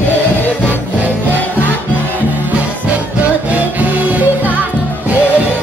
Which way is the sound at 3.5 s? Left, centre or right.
Right.